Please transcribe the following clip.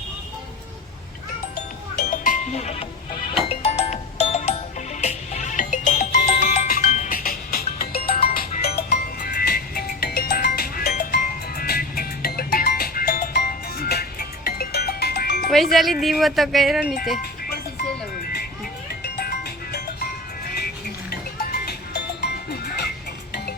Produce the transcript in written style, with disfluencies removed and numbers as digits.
વૈશાલી, દીવો તો કર્યો નીચે. પછી છેલ્લે હોય.